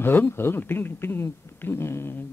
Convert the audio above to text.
Hưởng, hưởng là tiếng.